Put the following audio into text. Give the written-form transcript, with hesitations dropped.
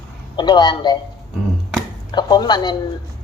เพิ่นได้วางใด อืม ก็ผมอันนั้น